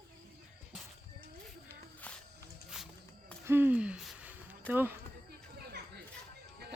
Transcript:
তো।